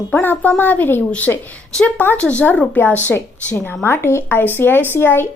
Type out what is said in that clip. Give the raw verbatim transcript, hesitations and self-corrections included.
પણ આપવામાં આવી રહ્યું છે, જે પાંચ હજાર રૂપિયા છે, જેના માટે આઈસીઆઈસીઆઈ.